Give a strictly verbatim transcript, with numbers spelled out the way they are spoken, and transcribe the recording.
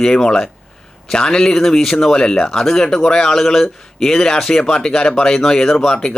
വിജയ് മോളെ, ചാനലിലിരുന്ന് വീശുന്ന പോലെയല്ല. അത് കേട്ട് കുറേ ആളുകൾ ഏത് രാഷ്ട്രീയ പാർട്ടിക്കാരെ പറയുന്നോ എതിർ പാർട്ടിക്കാർ.